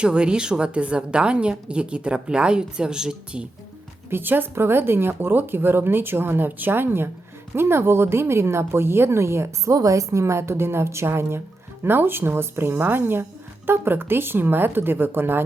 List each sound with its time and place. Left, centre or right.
0.0 s a woman's voice: centre
4.1 s a woman's voice: right
9.7 s a woman's voice: right